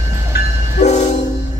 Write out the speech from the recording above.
(no speech)